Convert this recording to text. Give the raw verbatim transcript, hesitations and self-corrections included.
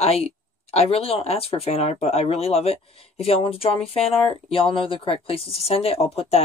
I, I really don't ask for fan art, but I really love it. If y'all want to draw me fan art, y'all know the correct places to send it. I'll put that.